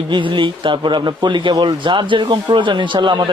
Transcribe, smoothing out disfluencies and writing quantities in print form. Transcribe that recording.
বিজলি, তারপরে আপনার পলিকেবল, যার যেরকম প্রয়োজন ইনশাল্লাহ আমাদের।